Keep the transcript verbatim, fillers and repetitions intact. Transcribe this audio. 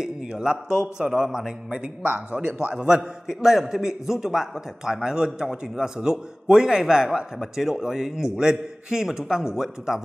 Như kiểu laptop, sau đó là màn hình máy tính bảng, sau đó điện thoại vân vân. Thì đây là một thiết bị giúp cho bạn có thể thoải mái hơn trong quá trình chúng ta sử dụng. Cuối ngày về các bạn thể bật chế độ đó ngủ lên. Khi mà chúng ta ngủ ấy, chúng ta